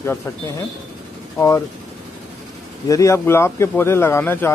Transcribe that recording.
कर सकते हैं। और यदि आप गुलाब के पौधे लगाना चाहते